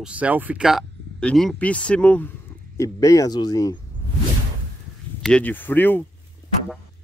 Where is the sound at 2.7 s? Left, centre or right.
Left.